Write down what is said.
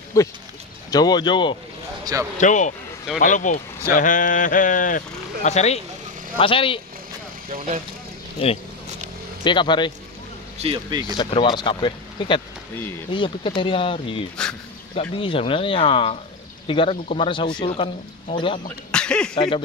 Wih, Jawa, Jawa. Siap. Jawa. Siap, Palopo. Siap. Hehehe. Mas Heri. Mas Heri. Siap, Ini. Piye kabare? Siap, piket. Seger waras kabeh. Piket. Iya. Iya, piket hari-hari. Nggak bisa sebenarnya. Tiga regu kemarin saya usulkan mau di apa? Saya nggak.